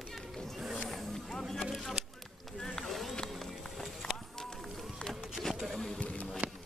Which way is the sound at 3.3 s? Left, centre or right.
Centre.